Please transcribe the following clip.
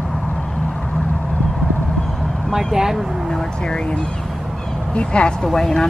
My dad was in the military and he passed away, and I'm